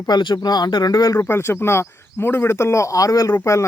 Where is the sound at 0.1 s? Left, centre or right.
Left.